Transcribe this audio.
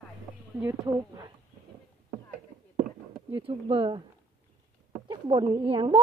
ยูทูบเบอร์ จักบ่นอีหยัง